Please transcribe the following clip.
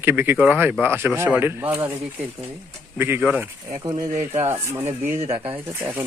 কি বিক্রি করা হয় বা আশেপাশে বাড়ির? বাজারে বিক্রি করি। বিক্রি করেন? এখন এই যে এটা মানে বীজ রাখা হয়েছে তো এখন।